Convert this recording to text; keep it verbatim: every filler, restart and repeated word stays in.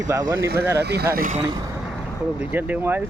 ભાભરની બજાર હતી સારી, પણ થોડુંક રિઝલ્ટ એવું આવ્યું.